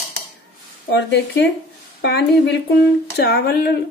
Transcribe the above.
और देखिए पानी बिल्कुल चावल